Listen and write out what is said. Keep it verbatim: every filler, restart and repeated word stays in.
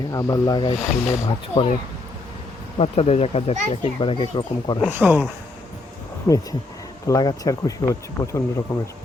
আবার লাগায়, খুলে ভাঁজ করে। বাচ্চাদের যা কাজ আর কি, এক একবার এক এক রকম করা। তো লাগাচ্ছে আর খুশি হচ্ছে প্রচণ্ড রকমের।